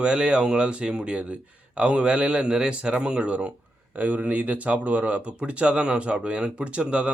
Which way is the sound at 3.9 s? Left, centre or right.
Right.